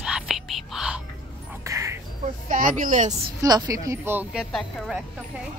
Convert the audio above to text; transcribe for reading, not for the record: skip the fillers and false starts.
Fluffy people. Okay. For fabulous fluffy people. Get that correct, okay?